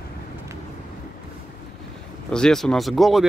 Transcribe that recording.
Здесь у нас голуби.